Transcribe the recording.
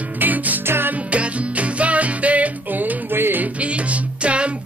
Each time got to find their own way. Each time.